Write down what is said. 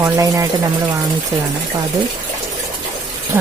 ഓൺലൈനായിട്ട് നമ്മൾ വാങ്ങിച്ചതാണ്. അപ്പോൾ അത്.